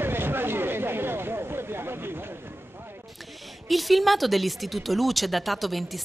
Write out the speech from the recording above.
Il filmato dell'Istituto Luce, datato 26